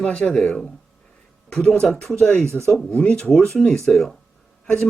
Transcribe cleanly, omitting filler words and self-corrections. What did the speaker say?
하셔야 돼요. 부동산 투자에 있어서 운이 좋을 수는 있어요. 하지만